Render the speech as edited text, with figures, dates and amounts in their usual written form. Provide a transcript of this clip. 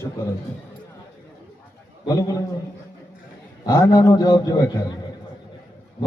શું કરો છો? બોલો બોલો બોલો. હા, નાનો જવાબ જોવે ખાલી.